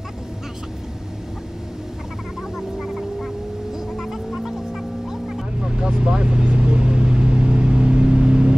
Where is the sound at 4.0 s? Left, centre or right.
Centre.